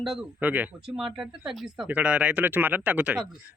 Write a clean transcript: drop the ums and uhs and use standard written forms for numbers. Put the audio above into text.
ఉండదు. ఓకే. వచ్చి మాట్లాడితే తగ్గిస్తాం. ఇక్కడ రైతులు వచ్చి మాట్లాడితే తగ్గుతుంది. తగ్గిస్తాం.